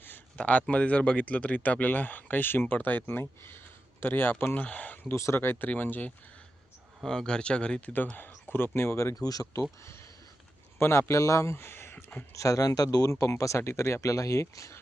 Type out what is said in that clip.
आता आतमध्ये जर बघितलं तर इथं आपल्याला काही शिंपडता येत नाही, तरी आपण दुसरं काहीतरी म्हणजे घरच्या घरी तिथं खुरपणी वगैरे घेऊ शकतो. पण आपल्याला साधारणतः 2 पंपासाठी तरी आपल्याला हे.